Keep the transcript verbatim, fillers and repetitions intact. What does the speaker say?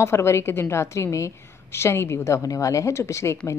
फरवरी के दिन रात्रि में शनि भी उदय होने वाले हैं, जो पिछले एक महीने।